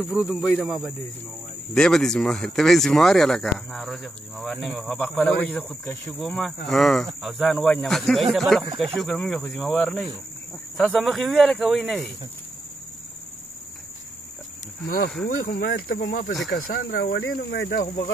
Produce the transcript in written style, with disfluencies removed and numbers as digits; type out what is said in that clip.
پروت وم، بای دا ما به دې ذمہ واري. دی به دې ذمہ واري، ته به یې ذمہ وار یې هلکه؟ نه، روزه خو ذمہ وار نه یم، خو په خپله وجه زه خودکشي کوم او ځان وژنم چې وایي ته بله خودکشي وکړم، موږ خو ذمہ وار نه یو. تاسو مخې ویل که وایي نه وي؟ ما خو وی، خو ما ته به ما پسې کسان راولې، نو ما دا خو به.